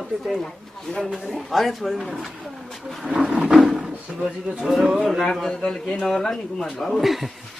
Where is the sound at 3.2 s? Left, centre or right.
Centre.